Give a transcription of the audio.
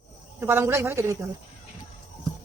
তো বাদামগুলো এইভাবে কেটে নিতে হবে।